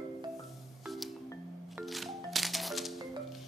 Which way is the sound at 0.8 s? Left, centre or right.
Centre.